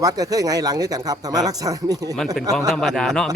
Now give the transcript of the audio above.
วัดก็เคยไงหลังคือกันครับธรรมะรักษณะนี้ มันเป็นของธรรมดาเนาะ